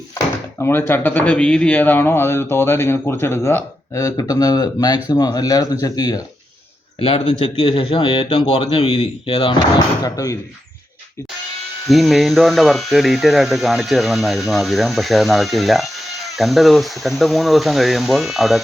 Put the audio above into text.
നമ്മുടെ ചട്ടത്തിന്റെ വീതി ഏതാണോ അത് തോതാൽ ഇങ്ങനെ കുറിച്ചെടുക്കുക. കിട്ടുന്നത് മാക്സിമം എല്ലായിടത്തും ചെക്ക് ചെയ്യുക. എല്ലായിടത്തും ചെക്ക് ചെയ്ത ശേഷം ഏറ്റവും കുറഞ്ഞ വീതി ഏതാണോ അതാണ് ചട്ടവീതി. ഈ മെയിൻ ഡോറിന്റെ വർക്ക് ഡീറ്റെയിൽ ആയിട്ട് കാണിച്ചു തരണമെന്നായിരുന്നു ആഗ്രഹം. പക്ഷേ അത് നടക്കില്ല. 2-3 ദിവസം കഴിയുമ്പോൾ അവിടെ.